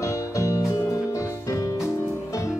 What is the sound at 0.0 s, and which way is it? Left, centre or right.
Music, left.